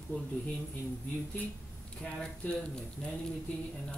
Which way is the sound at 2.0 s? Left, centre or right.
Centre.